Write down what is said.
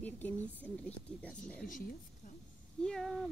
Wir genießen richtig das Leben. Schief, gell? Ja.